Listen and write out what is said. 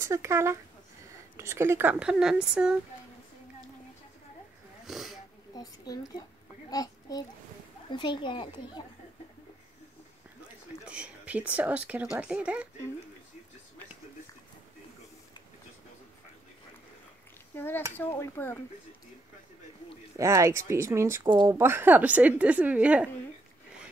Side, Carla. Du skal lige komme på den anden side. Der skinke. Ja, lidt. Nu fik jeg alt det her. Pizzaost, kan du godt lide det? Mm. Nu er der sol på dem. Jeg har ikke spist mine skorper. Har du set det, Sofia? Mm.